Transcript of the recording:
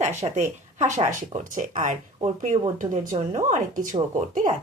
তার সাথে হাসাহাসি করছে, আর ওর প্রিয় বন্ধুদের জন্য অনেক কিছু ও করতে রাজি।